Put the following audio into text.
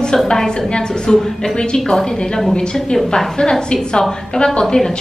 Sợ bay, sợ nhăn, sợ xù. Đấy, quý chị có thể thấy là một cái chất liệu vải rất là xịn sò. Các bác có thể là.